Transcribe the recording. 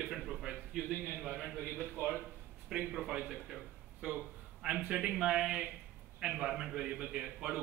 Different profiles using an environment variable called Spring Profiles Active. So I'm setting my environment variable here called.